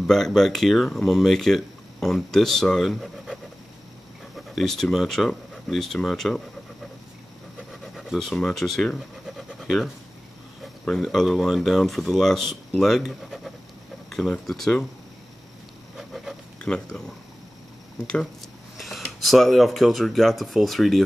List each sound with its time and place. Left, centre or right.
0.0 s speech: centre
4.4 s speech: centre
7.8 s a sound: centre
8.4 s speech: centre
16.0 s pig: centre
16.5 s speech: centre
18.8 s a sound: centre
19.1 s speech: centre